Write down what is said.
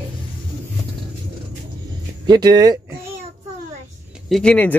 Piye, Dik? Iki ning.